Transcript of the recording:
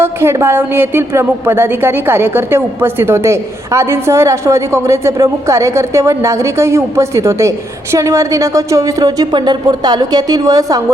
खेडभाळवणी येथील प्रमुख पदाधिकारी, कार्यकर्ते उपस्थित होते. आदींसह राष्ट्रवादी काँग्रेसचे प्रमुख कार्यकर्ते व नागरिकही उपस्थित होते. शनिवार दिनांक 24 रोजी पंढरपूर तालुक्यातील व सांगोला.